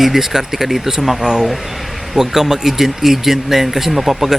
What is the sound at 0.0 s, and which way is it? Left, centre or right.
Speech, centre.